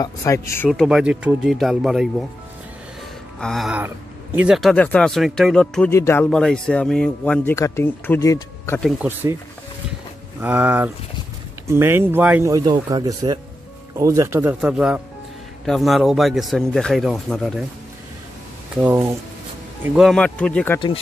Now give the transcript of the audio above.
Side shoot ওবায়দি 2G ডাল বারাইবো। আর ই যে একটা দেখতা পারছইন, একটা অইলো 2G ডাল বারাইছে, আমি 1G cutting, 2G cutting করছি। আর মেইন ভাইন ওই দেখউক্কা গেছে, অউ যে একটা দেখতা পাররা, এটা আপনার ওবায় গেছে, আমি দেখাইরাম আপনারারে। তো এগু আমার 2G cutting.